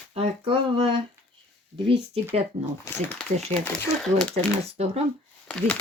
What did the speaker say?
А кава 215. Це ж я показувала, це на 100 грам.